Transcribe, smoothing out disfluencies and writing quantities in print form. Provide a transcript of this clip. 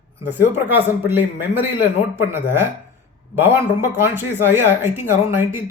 அந்த சிவபிரகாசம் பிள்ளை மெமரியில் நோட் பண்ணதை பகவான் ரொம்ப கான்ஷியஸ் ஆகி I think around 19.